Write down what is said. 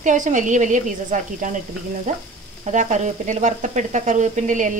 അത്യാവശ്യം വലിയ വലിയ പീസസ് ആക്കിയിട്ടാണ് ഇട്ടിരിക്കുന്നത്. അത് ആ കറിവേപ്പിന്റെ വറുത്തപ്പെടുത്ത കറിവേപ്പിന്റെ.